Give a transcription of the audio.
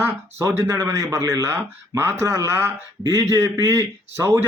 ಸೌಜನ್ಯಳ ಮನೆಗೆ ಬರಲಿಲ್ಲ. ಮಾತ್ರ ಅಲ್ಲ, ಬಿಜೆಪಿ.